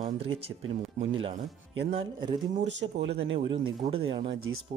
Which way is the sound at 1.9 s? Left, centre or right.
Centre.